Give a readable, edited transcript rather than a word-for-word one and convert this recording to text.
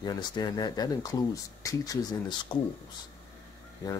You understand that? That includes teachers in the schools. You